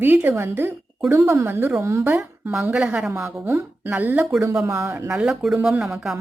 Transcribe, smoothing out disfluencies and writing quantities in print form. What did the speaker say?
வீடு வந்து குடும்பம் வந்து ரொம்ப மங்களகரமாகவும் நல்ல குடும்பம் நமக்கு.